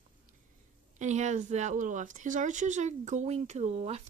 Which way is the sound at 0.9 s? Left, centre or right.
Right.